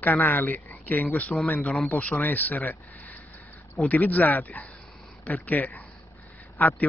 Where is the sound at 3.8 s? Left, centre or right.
Left.